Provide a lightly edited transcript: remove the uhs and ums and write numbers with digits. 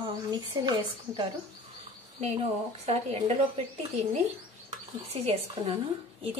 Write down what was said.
మిక్సీలో వేసుకుంటారు. నేను ఒకసారి ఎండలో పెట్టి దీన్ని మిక్సీ చేసుకున్నాను. ఇది.